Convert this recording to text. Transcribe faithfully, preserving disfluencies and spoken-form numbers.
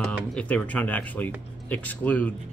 Um, if they were trying to actually exclude.